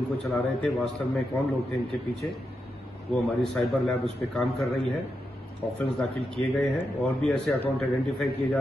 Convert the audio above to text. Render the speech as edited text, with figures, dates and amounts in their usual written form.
को चला रहे थे, वास्तव में कौन लोग थे इनके पीछे, वो हमारी साइबर लैब उस पर काम कर रही है। ऑफेंस दाखिल किए गए हैं और भी ऐसे अकाउंट आइडेंटिफाई किए जा।